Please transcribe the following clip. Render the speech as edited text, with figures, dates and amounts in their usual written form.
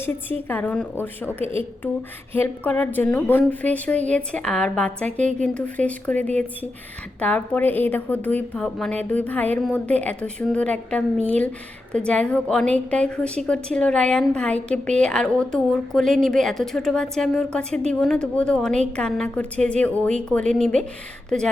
এসেছি কারণ ওকে একটু হেল্প করার জন্য। বোন ফ্রেশ হয়ে গিয়েছে আর বাচ্চাকেই কিন্তু ফ্রেশ করে দিয়েছি। তারপরে এই দেখো দুই ভাইয়ের মধ্যে এত সুন্দর একটা মিল। তো যাই হোক, অনেকটাই খুশি করছিল রায়ান ভাইকে পেয়ে। আর ও তো ওর কোলে নিবে, এত ছোট বাচ্চা আমি ওর কাছে দিব না, তবুও তো অনেক কান্না করছে যে ওই কোলে নিবে। তো।